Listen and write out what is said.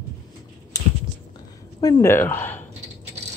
Window.